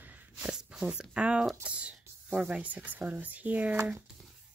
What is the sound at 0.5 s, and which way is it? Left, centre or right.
Speech, centre.